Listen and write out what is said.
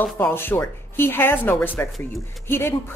Falls short. He has no respect for you. He didn't.